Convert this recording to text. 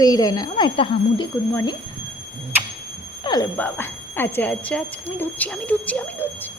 এই না আমার একটা হামুদে গুড মর্নিং। আরে বাবা, আচ্ছা আচ্ছা আচ্ছা, আমি ধরছি আমি ধরছি আমি ধরছি।